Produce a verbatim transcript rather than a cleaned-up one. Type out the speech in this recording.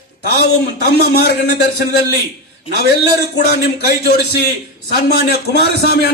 ತಾವು ತಮ್ಮ ಮಾರ್ಗದರ್ಶನದಲ್ಲಿ ನಾವೆಲ್ಲರೂ ಕೂಡ ನಿಮ್ ಕೈ ಜೋಡಿಸಿ ಸನ್ಮಾನ್ಯ ಕುಮಾರಸ್ವಾಮಿ.